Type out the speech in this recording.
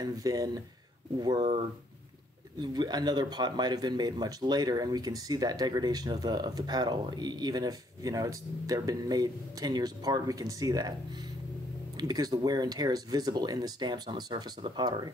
And then another pot might have been made much later, and we can see that degradation of the paddle. Even if, you know, they've been made 10 years apart, we can see that because the wear and tear is visible in the stamps on the surface of the pottery.